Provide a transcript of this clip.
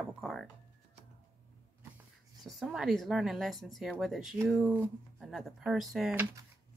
Card. So somebody's learning lessons here, whether it's you, another person.